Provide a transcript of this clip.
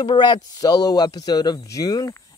Super Rat solo episode of June.